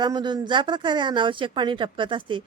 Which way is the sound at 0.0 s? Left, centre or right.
Centre.